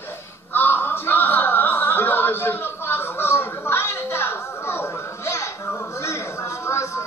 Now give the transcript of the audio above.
We don't receive it. Ain't it though? Yeah.